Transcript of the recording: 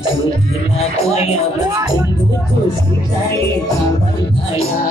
सुरीला काया, रोंगौथि सिखायै थाबाय थाया।